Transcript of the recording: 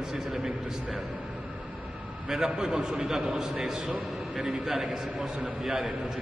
Qualsiasi elemento esterno. Verrà poi consolidato lo stesso per evitare che si possano avviare procedimenti.